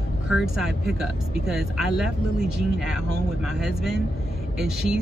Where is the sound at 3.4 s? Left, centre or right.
Centre.